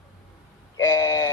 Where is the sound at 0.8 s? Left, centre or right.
Centre.